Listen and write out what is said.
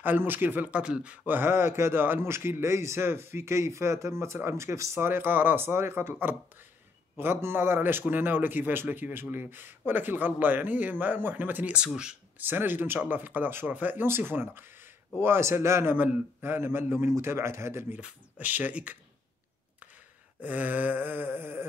المشكل في القتل وهكذا. المشكل ليس في كيف تمت، المشكل في السرقة، راه سرقة الأرض، بغض النظر على شكون أنا ولا كيفاش ولا كيفاش ولا، ولكن الغالب الله يعني ما حنا ما تنيأسوش، سنجد إن شاء الله في القضاء الشرفاء ينصفوننا، ولا نمل من متابعة هذا الملف الشائك.